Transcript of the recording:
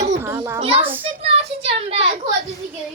Bağlanmaz. Yastıkla açacağım ben. Kanka bizi.